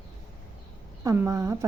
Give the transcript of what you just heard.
అమ్మా.